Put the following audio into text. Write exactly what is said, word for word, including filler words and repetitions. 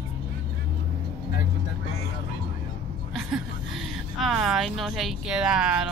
Ahí está todo la arruino yo. Ay, no sé, ahí quedaron.